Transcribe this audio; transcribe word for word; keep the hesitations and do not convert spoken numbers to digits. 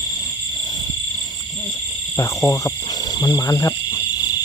ปลาคอครับมันมันๆครับ